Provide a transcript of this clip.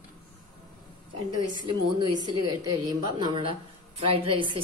2 whistle 3 whistle കേട്ട് കഴിയുമ്പം നമ്മുടെ ഫ്രൈഡ് റൈസ്.